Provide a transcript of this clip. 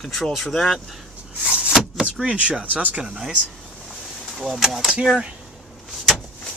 Controls for that. The screenshot, so that's kind of nice. Glove box here.